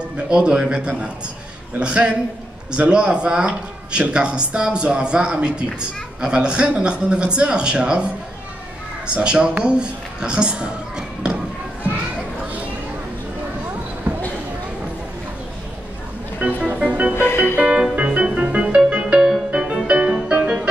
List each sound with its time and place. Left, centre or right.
0.3 s a man's voice: centre
14.1 s a sound: right
16.3 s music: right
17.1 s music: left
17.9 s music: centre